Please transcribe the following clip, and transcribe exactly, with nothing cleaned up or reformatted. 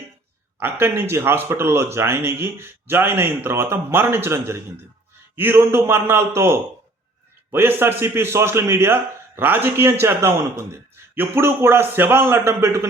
అక్కడి నుంచి హాస్పిటల్లో జాయిన్ అయ్యి జాయిన్ అయిన తర్వాత మరణించడం జరిగింది. ఈ రెండు మరణాలతో వైఎస్ఆర్సీపీ సోషల్ మీడియా రాజకీయం చేద్దాం అనుకుంది. ఎప్పుడూ కూడా శవాలను అడ్డం పెట్టుకుని.